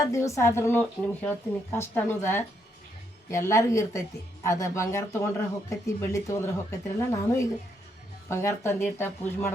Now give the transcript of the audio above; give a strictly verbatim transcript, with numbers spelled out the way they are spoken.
ದಿವಸ ಆದ್ರೂ ನಿಮ್ಗೆ ಹೇಳ್ತೀನಿ, ಕಷ್ಟ ಅನ್ನೋದು ಎಲ್ಲರಿಗೂ ಇರ್ತೈತಿ. ಅದು ಬಂಗಾರ ತೊಗೊಂಡ್ರೆ ಹೊಕ್ಕೈತಿ, ಬೆಳ್ಳಿ ತೊಗೊಂಡ್ರೆ ಹೊಕ್ಕೈತಿ. ನಾನು ಈಗ ಬಂಗಾರ ತಂದಿಟ್ಟ ಪೂಜೆ.